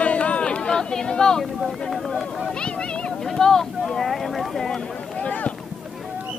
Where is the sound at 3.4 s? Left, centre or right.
Centre.